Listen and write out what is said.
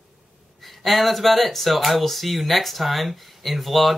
And that's about it. So I will see you next time in vlog